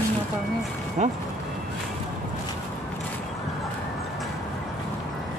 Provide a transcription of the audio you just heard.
Hah?